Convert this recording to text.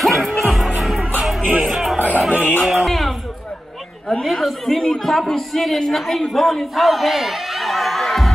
Yeah, I got the yeah. A nigga see me popping shit and now he want his hoe back.